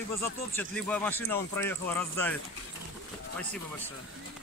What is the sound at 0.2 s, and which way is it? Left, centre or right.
Speech, centre.